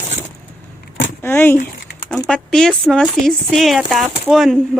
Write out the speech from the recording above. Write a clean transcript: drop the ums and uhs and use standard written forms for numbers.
Ay, ang patis, mga sisi, natapon.